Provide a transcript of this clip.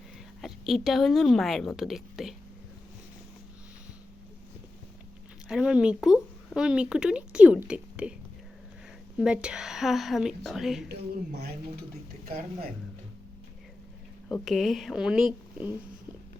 আর এটা হলো ওর মায়ের মতো দেখতে। আর আমার মিকুটা অনেক কিউট দেখতে। বাট হ্যাঁ, আমি আরে এটা ওর মায়ের মতো দেখতে, কার মায়ের মতো? ওকে, অনেক।